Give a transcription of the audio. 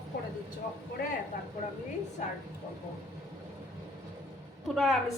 করে দিচ্ছি, অফ করে তারপর আমি সার্ভ করবো। পুরো আমি।